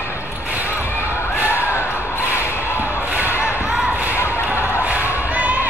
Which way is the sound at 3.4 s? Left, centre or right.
Centre.